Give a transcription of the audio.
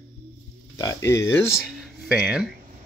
That is fan.